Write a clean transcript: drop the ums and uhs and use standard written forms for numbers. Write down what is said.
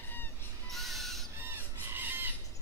(no speech)